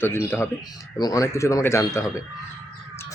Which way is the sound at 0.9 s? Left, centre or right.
Left.